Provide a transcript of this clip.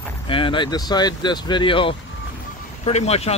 And I decided this video pretty much on